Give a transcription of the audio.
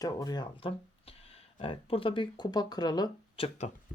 De oraya aldım. Evet, burada bir kupa kralı çıktı.